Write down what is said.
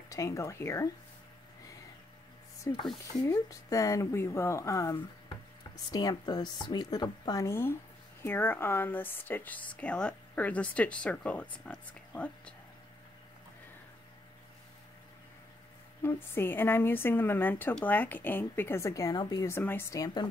Rectangle here. Super cute. Then we will stamp the sweet little bunny here on the stitch scallop, or the stitch circle. It's not scalloped. Let's see, and I'm using the Memento Black ink because, again, I'll be using my Stampin'